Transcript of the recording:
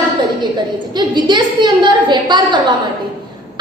તરીકે કરીએ છીએ કે વિદેશની અંદર વેપાર કરવા માટે.